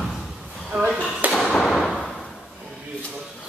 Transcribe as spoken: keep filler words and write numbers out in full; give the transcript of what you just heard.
I like it.